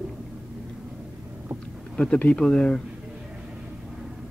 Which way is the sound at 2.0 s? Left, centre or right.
Left.